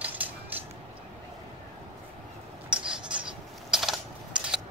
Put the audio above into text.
(no speech)